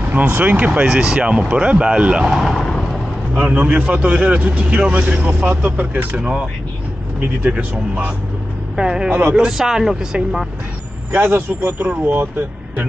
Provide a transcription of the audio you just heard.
Non so in che paese siamo, però è bella. Allora, non vi ho fatto vedere tutti i chilometri che ho fatto perché sennò mi dite che sono matto. Allora, lo sanno che sei matto. Casa su quattro ruote.